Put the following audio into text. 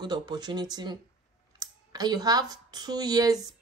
Good opportunity. And you have 2 years.